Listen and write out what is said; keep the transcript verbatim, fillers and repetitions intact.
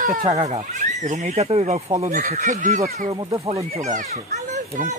একটা চারা গাছ, এবং এইটাতেও এবার ফলন এসেছে, দুই বছরের মধ্যে ফলন চলে আসে এবং।